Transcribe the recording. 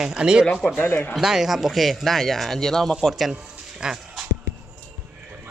อันนี้ ลองกดได้เลยครับ ได้ครับ โอเค ได้อย่าเดี๋ยวเรามากดกัน อ่ะ